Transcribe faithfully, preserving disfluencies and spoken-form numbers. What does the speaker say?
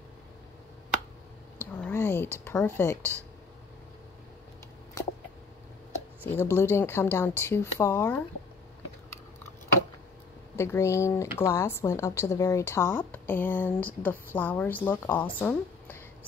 All right, perfect. See, the blue didn't come down too far. The green glass went up to the very top, and the flowers look awesome.